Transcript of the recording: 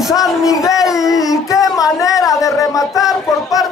San Miguel, qué manera de rematar por parte.